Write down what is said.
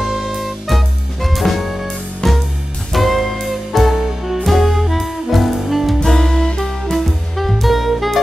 (no speech)